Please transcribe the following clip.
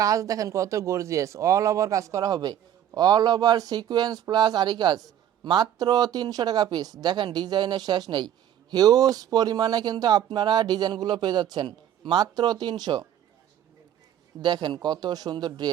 কাজ দেখেন কত gorgeous, all over কাজ করা হবে, all over sequence plus আরি কাজ, মাত্র 300 টাকা পিস। দেখেন ডিজাইনের শেষ নেই, হিউজ পরিমাণে কিন্তু আপনারা ডিজাইনগুলো পেয়ে যাচ্ছেন মাত্র 300। দেখেন কত সুন্দর ড্রেস।